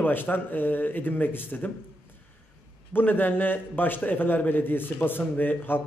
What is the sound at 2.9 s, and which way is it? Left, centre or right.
A man's voice, left.